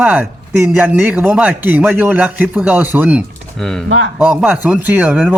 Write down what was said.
มาตีนยันนี้ก็บ่มากิ่งมาอยู่หลักสิบคือเก่าศูนย์ บ่ ออกมา04แล้วแม่นบ่